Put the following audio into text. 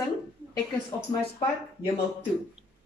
Ek is op my pad hemel toe.